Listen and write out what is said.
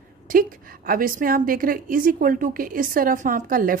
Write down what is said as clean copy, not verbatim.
ठीक, अब इसमें आप देख रहे हो is equal to के इस तरफ आपका लेफ्ट।